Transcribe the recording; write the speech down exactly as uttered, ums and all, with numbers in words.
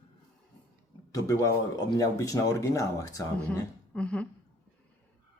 To była, on miał być na oryginałach cały, nie?